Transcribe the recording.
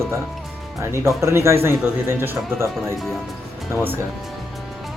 होता आणि डॉक्टरांनी काय सांगितलं होतं हे त्यांच्या शब्दात आपण ऐकूया. नमस्कार.